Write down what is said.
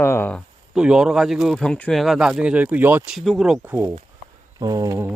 또 여러 가지 그 병충해가 나중에 저 있고 여치도 그렇고.